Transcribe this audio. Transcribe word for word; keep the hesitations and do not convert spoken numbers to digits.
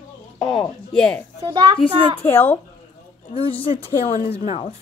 Oh, yeah. So that's Do you see the tail? There was just a tail in his mouth.